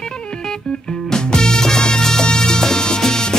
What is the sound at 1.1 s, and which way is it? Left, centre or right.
Music, centre.